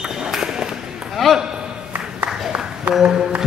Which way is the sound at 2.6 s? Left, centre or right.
Centre.